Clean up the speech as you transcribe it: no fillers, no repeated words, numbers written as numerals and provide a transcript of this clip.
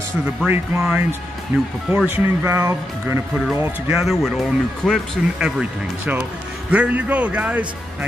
To the brake lines, new proportioning valve. I'm gonna put it all together with all new clips and everything. So there you go, guys.